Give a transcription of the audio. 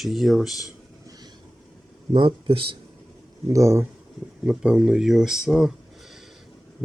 Є ось надпис. Да, напевно, USA.